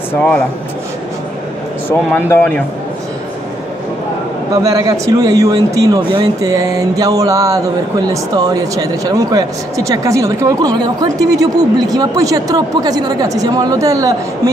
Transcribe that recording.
Sola. Sono Mandonio. Vabbè ragazzi, lui è juventino, ovviamente è indiavolato per quelle storie eccetera eccetera. Comunque sì, c'è casino perché qualcuno mi chiede: ma quanti video pubblichi? Ma poi c'è troppo casino ragazzi, siamo all'hotel.